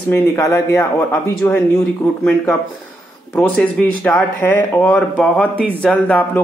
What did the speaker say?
में निकाला गया और अभी जो है न्यू रिक्रूटमेंट का प्रोसेस भी स्टार्ट है और बहुत ही जल्द आप लोग।